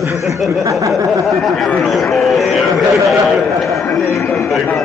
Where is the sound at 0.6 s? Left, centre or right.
Right.